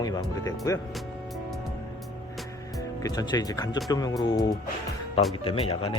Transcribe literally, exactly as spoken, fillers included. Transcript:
마무리되었고요. 그 전체 이제 간접 조명으로 나오기 때문에 야간에.